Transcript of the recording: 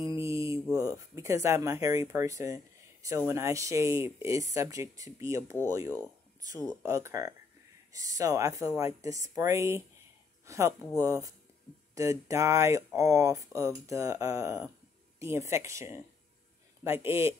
Me with, because I'm a hairy person, so when I shave, it's subject to be a boil to occur. So I feel like the spray helped with the die off of the infection. Like it